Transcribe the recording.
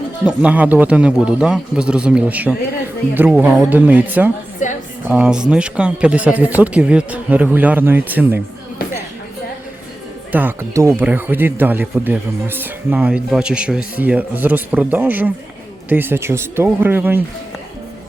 Ну, нагадувати не буду, да? Ви зрозуміли, що друга одиниця, а знижка 50% від регулярної ціни. Так, добре, ходіть далі, подивимось. Навіть бачу, щось є з розпродажу. 1100 гривень.